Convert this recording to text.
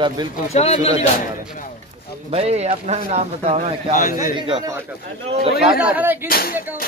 बिल्कुल खूबसूरत जानवर है। भाई अपना नाम बताओ ना, क्या है?